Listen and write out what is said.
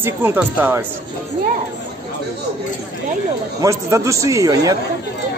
Секунд осталось. Может, задуши ее, нет?